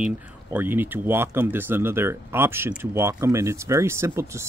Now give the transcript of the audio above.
Or you need to walk them. This is another option to walk them, and it's very simple to